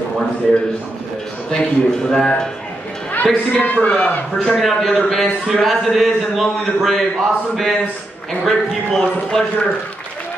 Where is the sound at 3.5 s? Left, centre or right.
Left.